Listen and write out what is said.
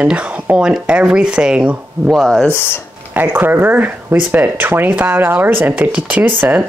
On everything was, at Kroger, we spent $25.52.